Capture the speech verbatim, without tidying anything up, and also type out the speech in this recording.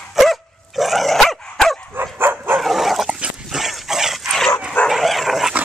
(no speech)